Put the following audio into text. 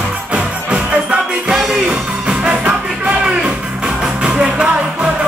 Está Piqueli, está Piqueli. Y está el cuero.